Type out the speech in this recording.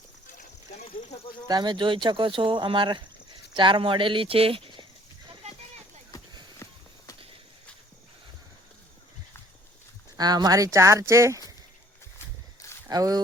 તમે જોઈ શકો છો, અમારા ચાર મોડેલી છે. આ અમારી ચાર છે. હવે.